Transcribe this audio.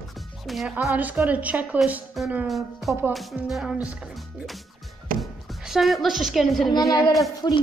Yeah, I just got a checklist and a pop-up, and I'm just gonna, yeah. So let's just get into the video. And then I got a footy.